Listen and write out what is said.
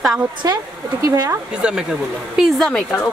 তা হচ্ছে এটা কি ভাইয়া? পিৎজা মেকার বললাম। Pizza maker.